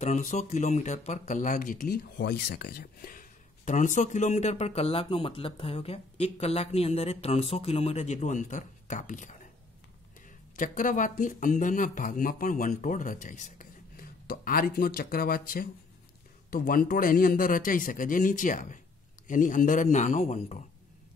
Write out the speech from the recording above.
300 kilometre પર કલાક જેટલી હોઈ શકે છે. 300 કિલોમીટર પર કલાકનો મતલબ થયો કે એક કલાકની અંદર એ 300 કિલોમીટર જેટલું અંતર કાપી કાઢે. ચક્રવાતની અંદરના ભાગમાં પણ વંટોળ રચાઈ શકે છે. તો આ રીતનો ચક્રવાત છે, તો વંટોળ એની અંદર રચાઈ શકે, જે નીચે આવે એની અંદર જ નાનો વંટોળ.